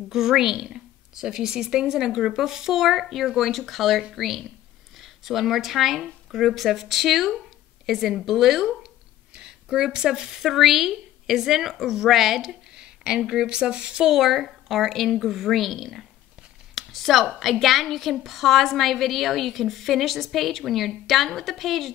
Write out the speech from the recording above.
Green. So if you see things in a group of 4, you're going to color it green. So one more time, groups of 2 is in blue, groups of 3 is in red, and groups of 4 are in green. So again, you can pause my video, you can finish this page. When you're done with the page,